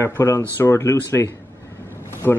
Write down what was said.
I put on the sword loosely. Going